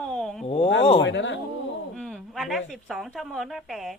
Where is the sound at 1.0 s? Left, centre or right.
Left.